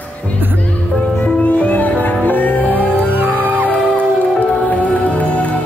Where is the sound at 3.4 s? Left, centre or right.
Right.